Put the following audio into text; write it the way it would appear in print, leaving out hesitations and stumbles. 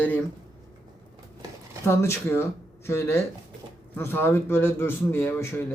Vereyim. Standı çıkıyor. Şöyle. Bunu sabit böyle dursun diye şöyle.